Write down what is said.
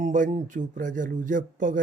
బంచు ప్రజలు జెప్పగ.